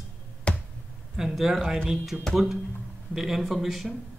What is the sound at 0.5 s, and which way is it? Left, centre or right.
Finger snapping, left.